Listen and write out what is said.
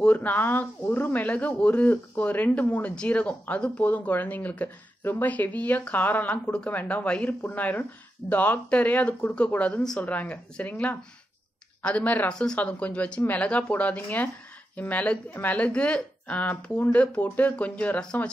நான் ஒரு மிளகு, ஒரு 2-3 ஜீரகம், அது போதும் குழந்தைங்களுக்கு. ரொம்ப ஹெவியாக காரம்லாம் கொடுக்க வேண்டாம், வயிறு புண்ணாயிரும். டாக்டரே அது கொடுக்கக்கூடாதுன்னு சொல்கிறாங்க, சரிங்களா? அது மாதிரி ரசம் சாதம் கொஞ்சம் வச்சு மிளகா போடாதீங்க. மிளகு பூண்டு போட்டு கொஞ்சம் ரசம் வச்சு.